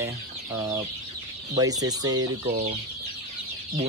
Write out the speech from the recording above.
3 cc ឬក៏